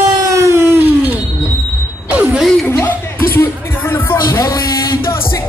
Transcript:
Wait, what? This was Jelly.